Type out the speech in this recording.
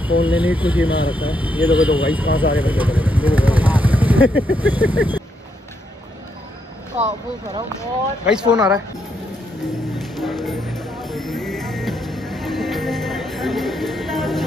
Phone लेने की खुशी में आ रखा है। ये देखो तो गाइस कहाँ से आ रहे बंदे। गाइस फोन आ रहा है।